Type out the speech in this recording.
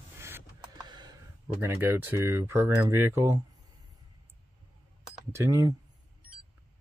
We're going to go to program vehicle, continue.